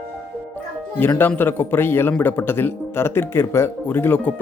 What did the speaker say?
இரண்டாம் தர கொப்பரை ஏலம் விடப்பட்டதில் தரத்திற்கேற்ப 1 கிலோ.